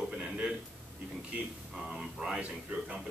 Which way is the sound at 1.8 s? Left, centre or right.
Centre.